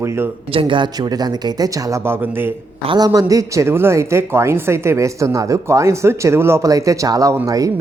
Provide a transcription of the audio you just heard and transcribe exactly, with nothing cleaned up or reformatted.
దేవుళ్ళు. నిజంగా చూడడానికైతే చాలా బాగుంది. చాలా మంది చెరువులో అయితే కాయిన్స్ అయితే వేస్తున్నారు. కాయిన్స్ చెరువు లోపల అయితే చాలా ఉన్నాయి.